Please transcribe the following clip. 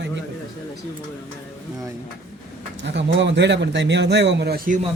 આખા મોવામાં ધોયડા પણ ત્યાં મેળ ન આવ્યો અમારો શિવમાં.